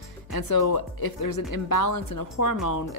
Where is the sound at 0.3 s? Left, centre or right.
Left.